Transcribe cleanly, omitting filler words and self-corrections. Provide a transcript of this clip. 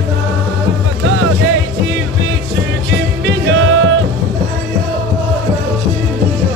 한번 더 KT 위즈 김민혁.